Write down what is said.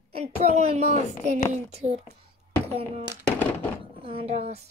And throwing Austin into the canal. And Austin.